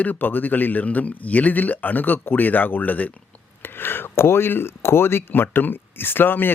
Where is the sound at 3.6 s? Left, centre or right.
Left.